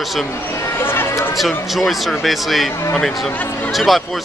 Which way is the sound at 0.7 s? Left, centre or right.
Left.